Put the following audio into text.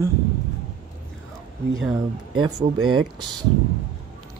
We have f of x.